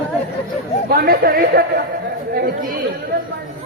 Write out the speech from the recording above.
गमे सरी जी।